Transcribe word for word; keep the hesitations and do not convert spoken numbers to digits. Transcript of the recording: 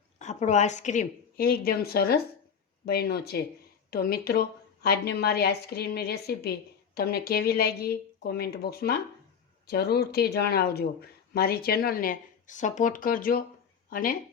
આપણો આઈસ્ક્રીમ એકદમ સરસ બન્યો છે. તો મિત્રો, આજની મારી આઈસ્ક્રીમની રેસીપી તમને કેવી લાગી કોમેન્ટ બોક્સમાં જરૂરથી જણાવજો. મારી ચેનલને સપોર્ટ કરજો અને.